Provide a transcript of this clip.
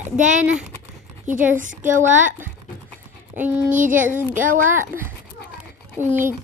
Then you just go up, and you just go up, and you